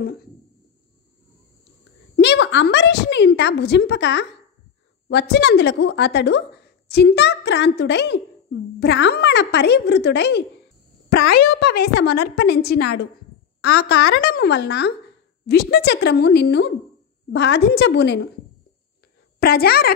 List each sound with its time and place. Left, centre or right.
2.1 s a child's voice: left
5.3 s a child's voice: left
11.9 s a child's voice: left
19.4 s speech: left